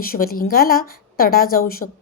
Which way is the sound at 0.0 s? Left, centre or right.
Left.